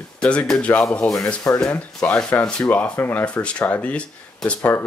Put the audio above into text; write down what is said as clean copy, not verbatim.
It does a good job of holding this part in, but I found too often when I first tried these, this part